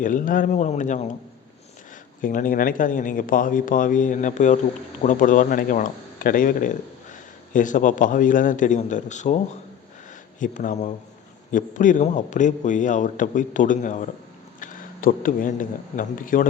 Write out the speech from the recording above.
எல்லாருமே குணமடைஞ்சாங்களாம். ஓகேங்களா? நீங்கள் நினைக்காதீங்க, நீங்கள் பாவி பாவி என்ன போய் அவர் குணப்படுத்துவார்னு நினைக்க வேணாம். கிடையவே கிடையாது. ஏசப்பா பாவிகளை தான் தேடி வந்தார். ஸோ இப்போ நாம் எப்படி இருக்கோமோ அப்படியே போய் அவர்கிட்ட போய் தொடுங்க, அவரை தொட்டு வேண்டுங்க, நம்பிக்கையோடு.